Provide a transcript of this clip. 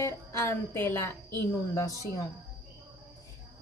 Ante la inundación.